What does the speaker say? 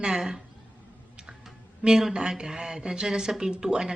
Na meron na agad. Nandiyan na sa pintuan ng